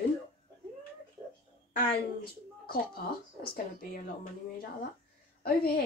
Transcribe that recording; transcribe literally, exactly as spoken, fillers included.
and copper. That's going to be a lot of money made out of that. Over here.